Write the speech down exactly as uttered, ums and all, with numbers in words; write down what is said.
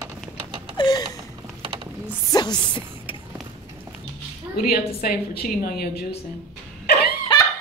You're so sick. What do you have to say for cheating on your juicing?